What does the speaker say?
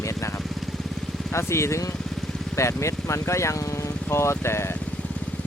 เมตรนะครับ ถ้า4ถึง8เมตรมันก็ยังพอแต่